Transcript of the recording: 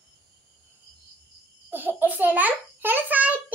එසේනම් හෙළ සාහිත්‍ය.